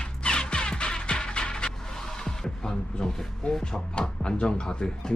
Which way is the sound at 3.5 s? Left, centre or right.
Centre.